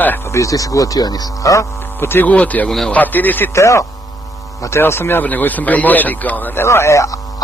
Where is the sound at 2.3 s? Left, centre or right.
Left.